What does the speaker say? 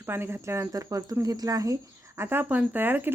पाणी घातल्यानंतर परतून घेतलं आहे. आता आपण तयार केलेलं.